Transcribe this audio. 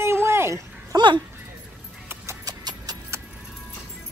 Same way. Come on.